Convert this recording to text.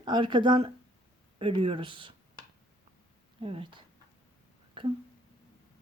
Arkadan örüyoruz. Evet. Bakın.